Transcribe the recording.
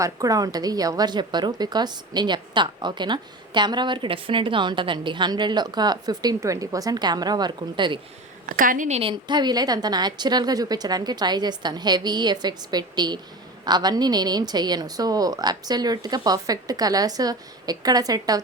Work కూడా ఉంటుంది, ఎవరు చెప్పరు, because నేను చెప్తా, ఓకేనా. కెమెరా వర్క్ డెఫినెట్గా ఉంటుందండి. 100లో ఒక 15-20% కెమెరా వర్క్ ఉంటుంది. కానీ నేను ఎంత వీలైతే అంత న్యాచురల్గా చూపించడానికి ట్రై చేస్తాను. హెవీ ఎఫెక్ట్స్ పెట్టి అవన్నీ నేనేం చెయ్యను. సో అబ్సల్యూట్గా పర్ఫెక్ట్ కలర్స్ ఎక్కడ సెట్.